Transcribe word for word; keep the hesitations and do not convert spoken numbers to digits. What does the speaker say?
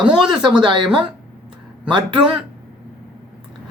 சமூக சமுதாயமும் மற்றும்.